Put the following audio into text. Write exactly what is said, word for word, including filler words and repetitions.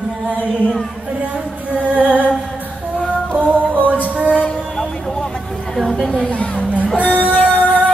รักเธอเท่าฉัน ร้องไปเลยหลังนะ